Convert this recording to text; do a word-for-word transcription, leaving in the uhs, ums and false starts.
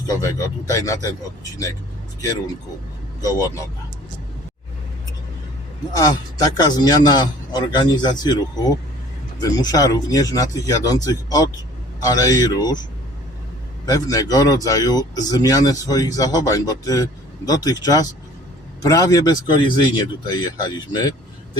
Tutaj na ten odcinek w kierunku Gołonoga. No a taka zmiana organizacji ruchu wymusza również na tych jadących od Alei Róż pewnego rodzaju zmianę swoich zachowań, bo ty dotychczas prawie bezkolizyjnie tutaj jechaliśmy.